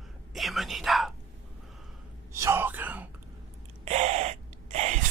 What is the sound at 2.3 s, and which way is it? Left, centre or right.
Whispering, centre.